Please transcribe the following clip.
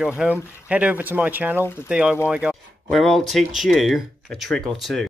Your home, head over to my channel, the DIY Guy, where I'll teach you a trick or two.